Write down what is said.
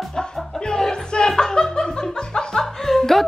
Ямар сайхан. Go.